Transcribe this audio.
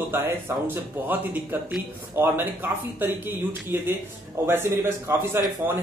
होता है, साउंड से बहुत ही दिक्कत थी और मैंने काफी तरीके यूज किए थे। और वैसे मेरे पास काफी सारे फोन।